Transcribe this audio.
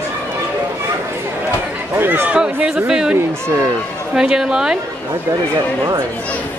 Oh, there's Oh, here's the food. Being served. You want to get in line? I better get in line.